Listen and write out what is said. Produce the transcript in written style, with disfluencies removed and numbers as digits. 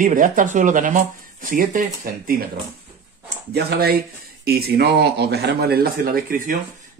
Libre hasta el suelo tenemos 7 centímetros. Ya sabéis, y si no, os dejaremos el enlace en la descripción.